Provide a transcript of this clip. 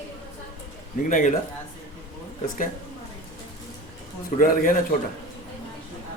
निघना गेला? कसं काय? स्क्रूड्रायव्हर घे ना छोटा.